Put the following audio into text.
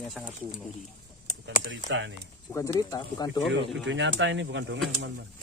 Yang sangat kuno. Bukan cerita ini. Bukan cerita, bukan dongeng. Video nyata ini, bukan dongeng, teman-teman.